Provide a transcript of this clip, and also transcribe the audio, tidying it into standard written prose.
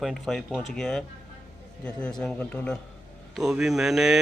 5 पहुंच गया है जैसे जैसे हम कंट्रोलर। तो अभी मैंने